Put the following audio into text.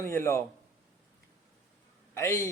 Yellow.